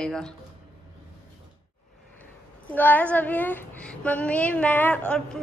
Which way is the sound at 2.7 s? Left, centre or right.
Centre.